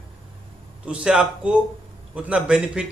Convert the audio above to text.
तो उससे आपको उतना बेनिफिट।